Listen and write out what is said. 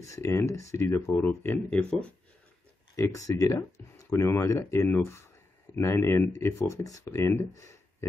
And 3 the power of n f of x jedha. Kun immoo maal jedha? N of 9 n f of x and.